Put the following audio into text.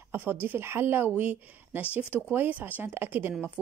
افضيه في الحلة ونشفته كويس عشان اتاكد ان.